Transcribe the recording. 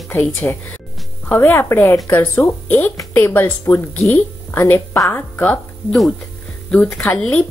થઈ છે. હવે આપણે એડ કરશું 1 ટેબલ સ્પૂન ઘી અને 1/4 કપ દૂધ. દૂધ ખાલી.